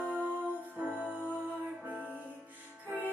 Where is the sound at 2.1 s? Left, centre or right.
Left.